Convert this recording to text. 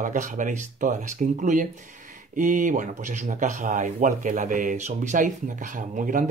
La caja veréis todas las que incluye. Y bueno, pues es una caja igual que la de Zombicide, una caja muy grande.